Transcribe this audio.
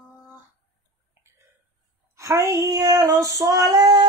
Hayya 'alas shalah.